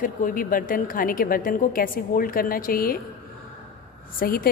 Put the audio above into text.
फिर कोई भी बर्तन, खाने के बर्तन को कैसे होल्ड करना चाहिए सही।